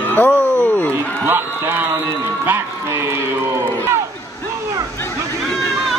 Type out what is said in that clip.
Oh! He's brought down in the backfield.